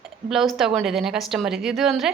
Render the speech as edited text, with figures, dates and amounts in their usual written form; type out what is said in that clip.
Blouse ತೊಗೊಂಡಿದ್ದೇನೆ ಕಸ್ಟಮರಿದ್ದು. ಇದು ಅಂದರೆ.